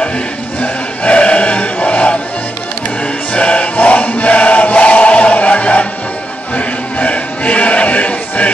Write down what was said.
Insel Helgoland, Grüße von der Waterkant, bringen wir.